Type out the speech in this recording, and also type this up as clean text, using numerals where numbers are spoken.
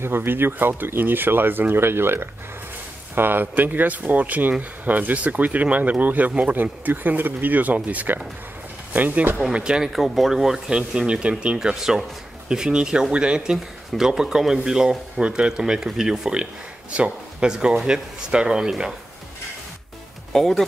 Have a video how to initialize a new regulator. Thank you guys for watching. Just a quick reminder, we will have more than 200 videos on this car. Anything from mechanical, bodywork, anything you can think of. So if you need help with anything, drop a comment below. We'll try to make a video for you. So let's go ahead, start on it now. All the